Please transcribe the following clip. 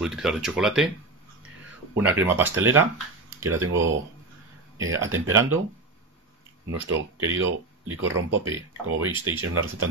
Voy a utilizar de chocolate, una crema pastelera que la tengo atemperando, nuestro querido licor rompope, como veis, tenéis en una receta.